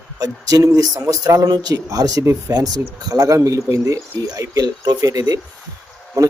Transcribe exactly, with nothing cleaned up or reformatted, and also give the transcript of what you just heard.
పద్దెనిమిది సంవత్సరాల నుంచి ఆర్సీబీ ఫ్యాన్స్ కలగా మిగిలిపోయింది ఈ ఐపీఎల్ ట్రోఫీ అనేది. మనం.